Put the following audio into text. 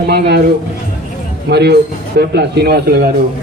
ఉమా గారు మరియు కోట్ల శ్రీనివాసులు గారు.